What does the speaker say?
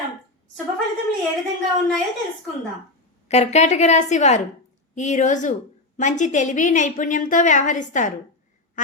శుభ ఫలితములు ఏ విధంగా ఉన్నాయో తెలుసుకుందాం. కర్కాటక రాశి వారు ఈరోజు మంచి తెలివి నైపుణ్యంతో వ్యవహరిస్తారు.